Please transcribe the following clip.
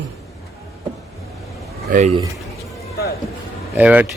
এই যে এবার।